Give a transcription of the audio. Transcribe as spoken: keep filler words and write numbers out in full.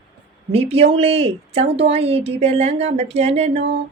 မိပြုံးလေးကျောင်းသွားရင်ဒီဘက်လမ်းကမပြန်နဲ့နော်။